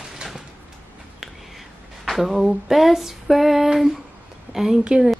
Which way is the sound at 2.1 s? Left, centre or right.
Centre.